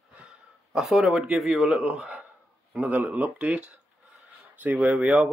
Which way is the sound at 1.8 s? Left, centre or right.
Centre.